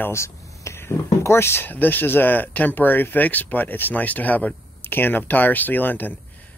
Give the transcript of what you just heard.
Of course, this is a temporary fix, but it's nice to have a can of tire sealant and